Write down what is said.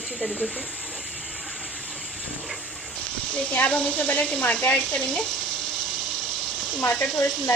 अच्छी तरीके से। देखिए अब हम इसमें पहले टमाटर ऐड करेंगे। टमाटर थोड़े से।